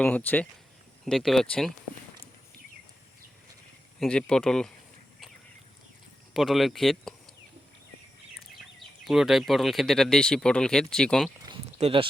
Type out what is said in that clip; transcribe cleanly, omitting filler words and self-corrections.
হচ্ছে, দেখতে পাচ্ছেন যে পটলের ক্ষেত, পুরোটাই পটল ক্ষেত। এটা দেশি পটল ক্ষেত, চিকন। তো এটা।